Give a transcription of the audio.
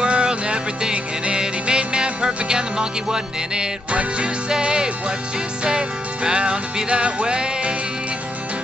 World and everything in it. He made man perfect and the monkey wasn't in it. What you say, it's bound to be that way.